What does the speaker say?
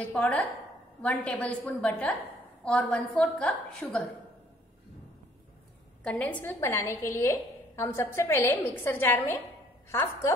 Powder, 1 tablespoon butter और 1/4 cup sugar. Condense milk बनाने के लिए हम सबसे पहले मिक्सर जार में हाफ कप।